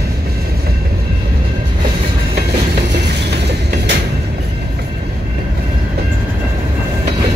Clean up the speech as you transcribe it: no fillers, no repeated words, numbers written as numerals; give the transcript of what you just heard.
(no speech)